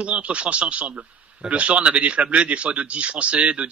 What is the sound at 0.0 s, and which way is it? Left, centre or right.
Speech, right.